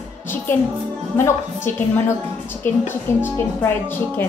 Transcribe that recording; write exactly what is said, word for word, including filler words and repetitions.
Chicken manok, chicken manok, chicken, chicken, chicken, fried chicken.